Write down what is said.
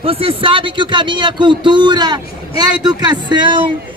Você sabe que o caminho é a cultura, é a educação.